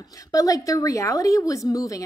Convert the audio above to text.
But like the reality was moving.